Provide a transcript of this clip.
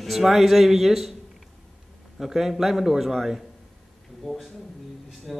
Zwaai eens eventjes. Oké, blijf maar doorzwaaien. De boksen, die snel.